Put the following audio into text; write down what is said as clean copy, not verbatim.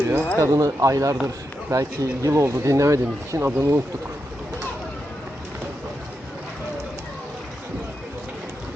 Kadını aylardır, belki yıl oldu dinlemediğimiz için adını unuttuk.